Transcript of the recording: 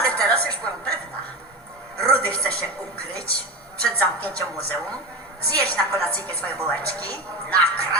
Ale teraz już byłam pewna. Rudy chce się ukryć przed zamknięciem muzeum, zjeść na kolacyjkę swoje bułeczki, nakraść.